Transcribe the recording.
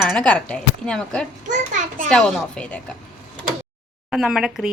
ആണ് കറക്റ്റായത്. ഇനി നമുക്ക് സ്റ്റവ് ഒന്ന് ഓഫ് ചെയ്തേക്കാം. അപ്പം നമ്മുടെ ക്രീം.